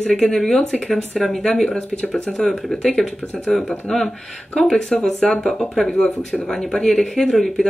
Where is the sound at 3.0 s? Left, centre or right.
Centre.